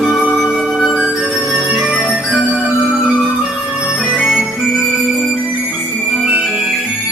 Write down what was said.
(no speech)